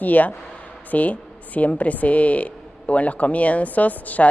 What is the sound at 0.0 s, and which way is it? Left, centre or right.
A woman's voice, left.